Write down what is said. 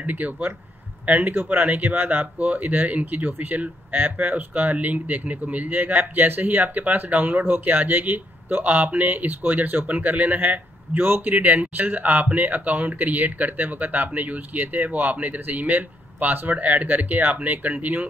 के ऊपर। एंड के ऊपर आने के बाद आपको इधर इनकी जो ऑफिशियल ऐप है उसका लिंक देखने को मिल जाएगा। ऐप जैसे ही आपके पास डाउनलोड होके आ जाएगी तो आपने इसको इधर से ओपन कर लेना है। जो क्रीडेंशियल्स आपने अकाउंट क्रिएट करते वक्त आपने यूज़ किए थे वो आपने इधर से email password add करके आपने कंटिन्यू।